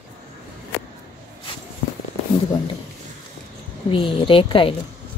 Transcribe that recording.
ఇదిగోండి ఇవి రేకాయలు.